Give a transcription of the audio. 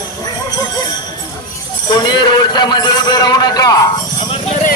कोणी रोडच्या मध्ये उभे राहू नका.